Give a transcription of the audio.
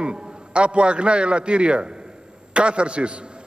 Από αγνά ελαττήρια κάθαρσης.